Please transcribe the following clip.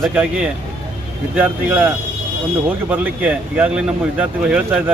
ಅದಕ್ಕಾಗಿ ವಿದ್ಯಾರ್ಥಿಗಳ ಒಂದು ಹೋಗಿ ಬರಲಿಕ್ಕೆ ಈಗಾಗಲೇ ನಮ್ಮ ವಿದ್ಯಾರ್ಥಿಗಳು ಹೇಳ್ತಾ ಇದ್ದಾರೆ.